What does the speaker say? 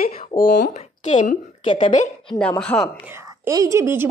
ওম কেম কেতবে নমঃ। এই যে বীজ।